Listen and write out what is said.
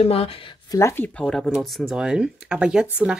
Immer Fluffy Powder benutzen sollen. Aber jetzt so nach